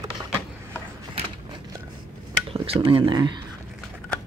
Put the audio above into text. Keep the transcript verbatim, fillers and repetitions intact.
Plug something in there.